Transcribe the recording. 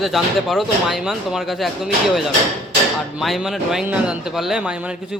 জানতে পারো তো মাইমান তোমার কাছে একদম ইজি হয়ে যাবে। আর মাইমানের ড্রয়িং না জানতে পারলে মাইমানের কিছু।